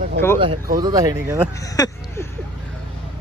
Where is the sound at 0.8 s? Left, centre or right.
Centre.